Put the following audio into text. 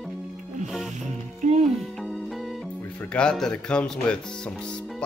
We forgot that it comes with some